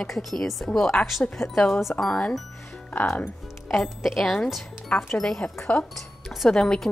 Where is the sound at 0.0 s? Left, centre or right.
Centre.